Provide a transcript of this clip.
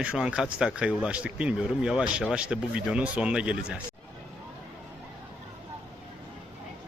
Şu an kaç dakikaya ulaştık bilmiyorum. Yavaş yavaş da bu videonun sonuna geleceğiz.